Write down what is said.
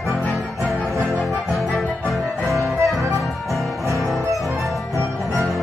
(no speech)